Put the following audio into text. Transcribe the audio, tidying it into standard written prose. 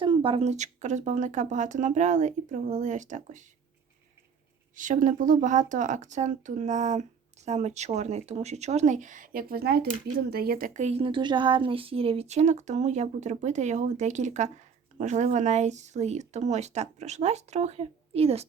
Барвничка розбавника багато набрали і провели ось так ось. Щоб не було багато акценту на саме чорний, тому що чорний, як ви знаєте, з білим дає такий не дуже гарний сірий відтінок, тому я буду робити його в декілька, можливо, навіть слоїв. Тому ось так пройшлась трохи і достатньо.